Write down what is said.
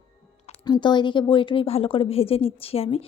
তো এদিকে বড়ি টড়ি ভালো করে ভেজে নিচ্ছি আমি।